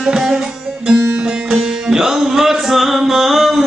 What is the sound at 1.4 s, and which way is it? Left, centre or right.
Music, centre.